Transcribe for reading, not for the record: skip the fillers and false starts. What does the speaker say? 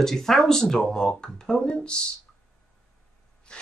30,000 or more components.